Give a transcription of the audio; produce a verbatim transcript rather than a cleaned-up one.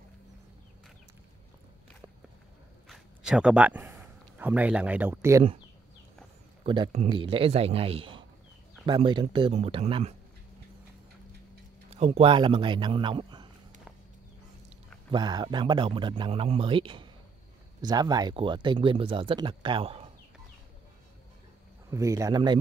Chào các bạn, hôm nay là ngày đầu tiên của đợt nghỉ lễ dài ngày ba mươi tháng tư mùng một tháng năm. Hôm qua là một ngày nắng nóng và đang bắt đầu một đợt nắng nóng mới. Giá vải của Tây Nguyên bây giờ rất là cao vì là năm nay.